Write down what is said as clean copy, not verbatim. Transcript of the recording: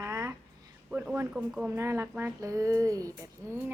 อ้วนๆกลมๆน่ารักมากเลย แบบนี้